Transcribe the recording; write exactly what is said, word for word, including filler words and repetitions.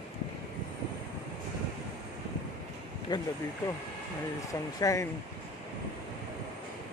Ganda dito. May sunshine.